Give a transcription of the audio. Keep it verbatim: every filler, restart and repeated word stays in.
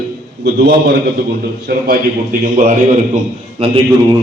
உங்கள் துவா பரக்கத்து கொண்டு சிறப்பாக்கி கொடுத்தீங்க. உங்கள் அனைவருக்கும் நன்றி குரு.